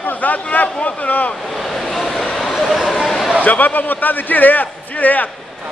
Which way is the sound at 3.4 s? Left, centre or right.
Left.